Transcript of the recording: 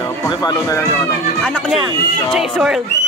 Paki-follow na lang yung ano. Anak niya, Chase World.